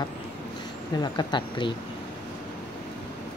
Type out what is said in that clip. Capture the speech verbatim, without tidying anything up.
แล้วเราก็ตัดกลีบ